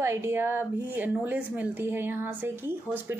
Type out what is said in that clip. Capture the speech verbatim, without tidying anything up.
Idea भी knowledge मिलती है यहाँ से कि हॉस्पिटल।